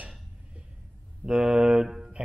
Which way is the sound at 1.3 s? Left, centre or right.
Centre.